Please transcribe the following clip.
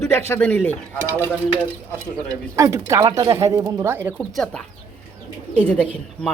দুটো একসাথে নিলে। আর আলাদা নিলে 800 টাকা পিস। আমি একটু কালারটা দেখাই দিই বন্ধুরা, এটা খুব চেতা। এই যে দেখেন।